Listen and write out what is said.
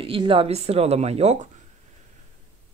İlla bir sıralama yok.